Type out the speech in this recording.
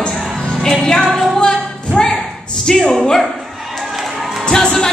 And y'all know what? Prayer still works. Tell somebody.